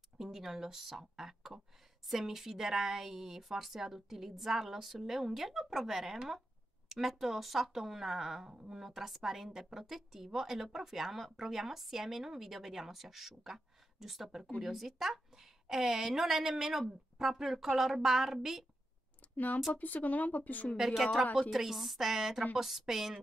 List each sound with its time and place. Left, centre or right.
0.2 s a woman's voice: centre
8.5 s a woman's voice: right
8.7 s a woman's voice: centre
19.3 s speech: left
20.7 s a woman's voice: centre